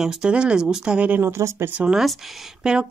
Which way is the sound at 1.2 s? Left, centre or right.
Right.